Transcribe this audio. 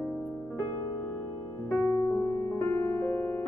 (no speech)